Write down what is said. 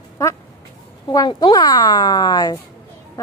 Đó. Quăng đúng rồi.